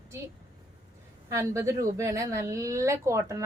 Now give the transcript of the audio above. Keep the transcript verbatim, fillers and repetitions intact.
അൻപത് രൂപയാണ്. നല്ല കോട്ടൺ.